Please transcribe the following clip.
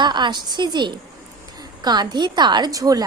আসছে যে, কাঁধে তার ঝোলা।